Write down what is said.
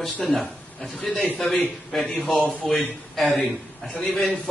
Cwestiynau. Allwch chi ddeutha fi be di hoff fwyd Erin? Allwn ni fynd.